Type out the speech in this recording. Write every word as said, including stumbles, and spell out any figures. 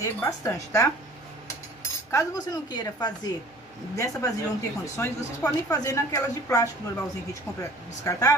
Bastante, tá? Caso você não queira fazer dessa vasilha, não tenha condições, vocês podem fazer naquelas de plástico normalzinho que a gente compra descartável.